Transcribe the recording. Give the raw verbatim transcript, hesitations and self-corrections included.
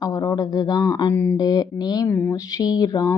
அவரோடது தான். அண்டு நேமும் ஸ்ரீராம்.